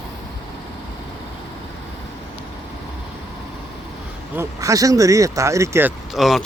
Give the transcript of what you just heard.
학생들이 다 이렇게.